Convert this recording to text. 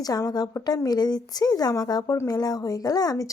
জামা কাপড়টা মেলে দিচ্ছি। জামা কাপড় মেলা হয়ে গেলে আমি।